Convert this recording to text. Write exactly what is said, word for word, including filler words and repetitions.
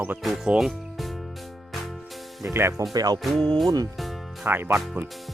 ประตูโค้ง เด็กแรกผมไปเอาพูนถ่ายวัดพุ่น